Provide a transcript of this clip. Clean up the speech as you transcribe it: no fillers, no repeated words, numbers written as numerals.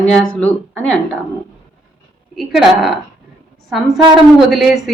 సన్యాసులు అని అంటాము. ఇక్కడ సంసారము వదిలేసి.